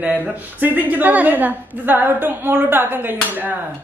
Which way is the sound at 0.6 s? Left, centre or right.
Right.